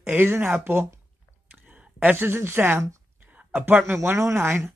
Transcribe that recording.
A as in Apple, S as in Sam, apartment 109,